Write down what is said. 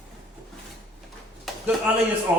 Dit ale jest o.